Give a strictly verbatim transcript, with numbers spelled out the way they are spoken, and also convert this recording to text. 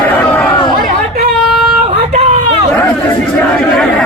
अरे हटाव, हटाव.